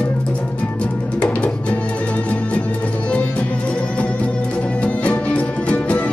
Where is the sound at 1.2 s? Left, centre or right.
Centre.